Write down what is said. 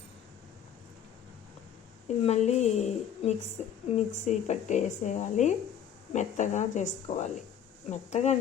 ఇది మళ్ళీ మిక్సీ పట్టేసేయాలి, మెత్తగా చేసుకోవాలి. మెత్తగా.